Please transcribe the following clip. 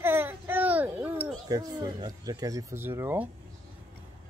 O que é que foi? Já queres ir fazer o?